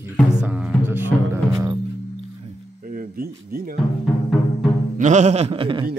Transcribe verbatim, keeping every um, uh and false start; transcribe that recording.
Yuki-san just showed up. Uh, Dina. Dina.